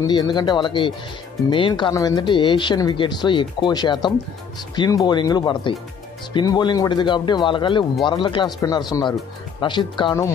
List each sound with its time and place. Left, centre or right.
0.0 s speech: centre